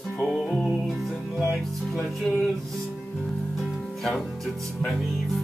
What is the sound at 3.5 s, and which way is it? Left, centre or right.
Speech, centre.